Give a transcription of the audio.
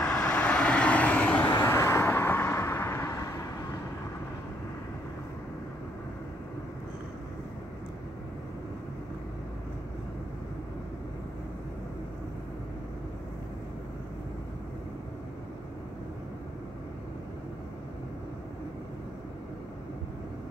(no speech)